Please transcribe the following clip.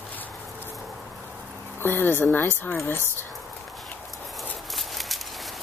That is a nice harvest.